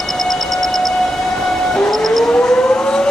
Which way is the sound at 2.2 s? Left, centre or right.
Centre.